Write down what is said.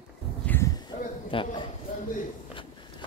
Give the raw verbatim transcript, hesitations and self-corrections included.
Так.